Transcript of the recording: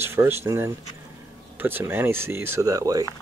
First, and then put some anti-seize so that way.